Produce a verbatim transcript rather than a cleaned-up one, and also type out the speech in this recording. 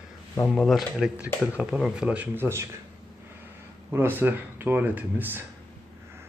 Lambalar, elektrikler kapalı ama flaşımız açık. Burası tuvaletimiz.